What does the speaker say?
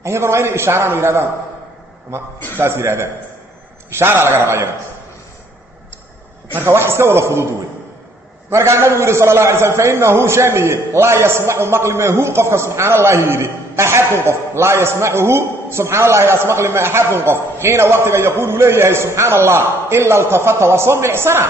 Ayaguna waa inay ishaaraan oo yidhahdaan ama saas yidhahdaan, ishaara laga raba ayaga. Marka wax iska wada fudud wey. Markaa nabigu yidhi sala allah alay slam, fa innahu shaniye laa yasmacu maqli maa hu qofka subxaan allaahi yidhi axadun qof, laa yasmacuhu subxaan allahi maqli ma axadun qof xiina waqtiga yaquulu leeyahay subxaan allah ila iltafata, waa soo milicsana.